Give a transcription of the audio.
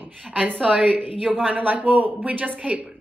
And so you're kind of like, well, we just keep